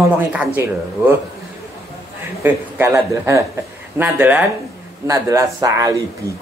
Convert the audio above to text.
Nyolongi kancil. Kala nadlan nadla sa'alibi.